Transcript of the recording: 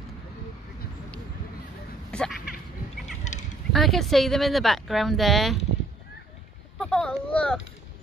I can see them in the background there. Oh, look.